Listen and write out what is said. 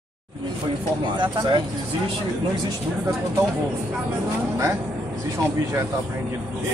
Foi informado, certo? Não existe dúvidas quanto ao roubo, né? Existe um objeto apreendido do